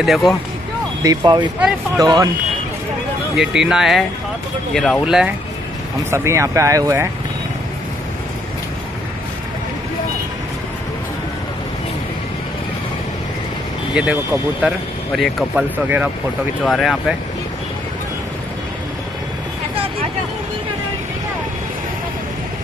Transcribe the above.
देखो दीपा डॉन, ये टीना है, ये राहुल है, हम सभी यहाँ पे आए हुए हैं। ये देखो कबूतर और ये कपल्स वगैरह फोटो खिंचवा रहे हैं यहाँ पे।